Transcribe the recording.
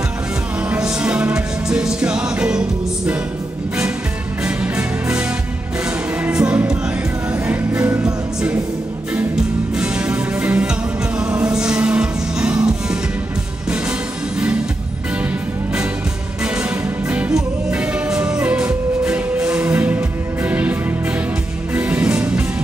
Am Arsch, da möchte ich Karo-Muster von meiner Hängematte. Am Arsch.